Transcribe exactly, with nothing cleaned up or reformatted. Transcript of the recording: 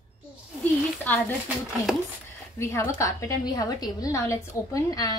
These are the two things. We have a carpet and we have a table. Now let's open and